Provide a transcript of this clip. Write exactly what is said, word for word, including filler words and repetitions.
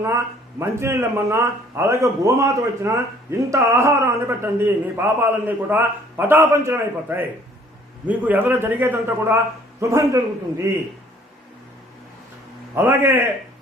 మంచినీళ్ళు ఇమ్మన్నా, అలాగే గోమాత వచ్చినా ఇంత ఆహారాన్ని పెట్టండి, మీ పాపాలన్నీ కూడా పటాపంచలమైపోతాయి. మీకు ఎదురు జరిగేదంతా కూడా శుభం జరుగుతుంది. అలాగే.